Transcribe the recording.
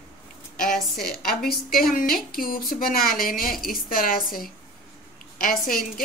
ऐसे। अब इसके हमने क्यूब्स बना लेने हैं इस तरह से, ऐसे इनके।